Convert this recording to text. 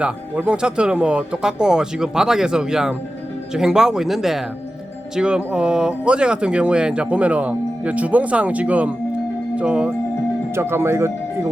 월봉 차트는 뭐 똑같고 지금 바닥에서 그냥 지금 횡보하고 있는데 지금 어제 같은 경우에 이제 보면은 주봉상 지금 저 잠깐만 이거.